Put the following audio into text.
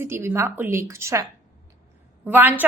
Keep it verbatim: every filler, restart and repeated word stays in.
સીસીટીવીમાં ઉલ્લેખ છે. વાંચા.